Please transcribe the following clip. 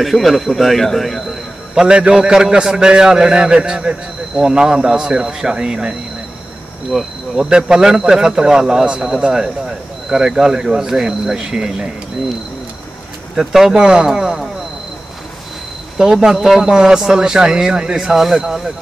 شغل خدائی دا۔ پلے جو کرگس دے آلھنے وچ، او ناں دا صرف شاہین اے۔ واہ۔ اوہدے پلن تے فتویٰ لا سکدا اے، کرے گل جو ذہن نشین اے۔ تے توبہ، توبہ، توبہ، اصل شاہین دی سالک۔